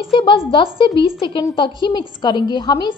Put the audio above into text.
इसे बस 10 से 20 सेकंड तक ही मिक्स करेंगे। हमें।